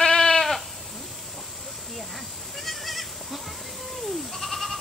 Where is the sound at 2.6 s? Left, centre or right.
Centre.